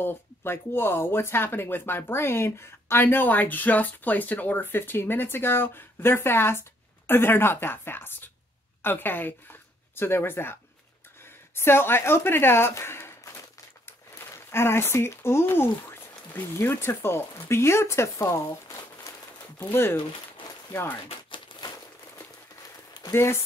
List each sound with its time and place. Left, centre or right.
0.0 s speech: left
14.3 s speech: left
18.3 s crumpling: left
19.6 s speech: left
23.1 s speech: left